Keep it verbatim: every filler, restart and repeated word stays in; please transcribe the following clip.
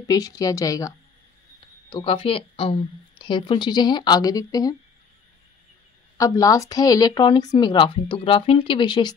पेश किया जाएगा। तो काफ़ी हेल्पफुल चीज़ें हैं, आगे देखते हैं। अब लास्ट है इलेक्ट्रॉनिक्स में ग्राफिन। तो ग्राफिन की विशेषता।